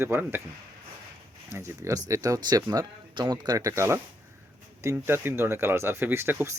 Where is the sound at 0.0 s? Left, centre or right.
Right.